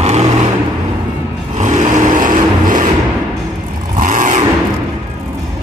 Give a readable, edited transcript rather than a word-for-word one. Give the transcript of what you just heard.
(no speech)